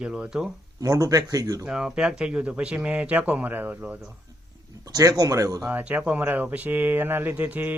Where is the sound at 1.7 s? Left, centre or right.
Centre.